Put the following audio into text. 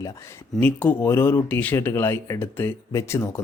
നിക്കു ഓരോരോ ടീഷർട്ടുകളായി എടുത്ത് വെച്ച് നോക്കുന്നു.